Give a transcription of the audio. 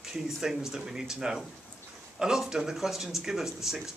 key things that we need to know. And often the questions give us the six